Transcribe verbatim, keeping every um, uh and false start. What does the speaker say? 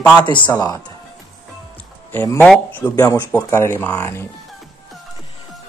Pate e salate. E mo ci dobbiamo sporcare le mani.